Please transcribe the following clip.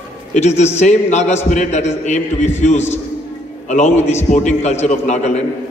It is the same Naga spirit that is aimed to be fused along with the sporting culture of Nagaland.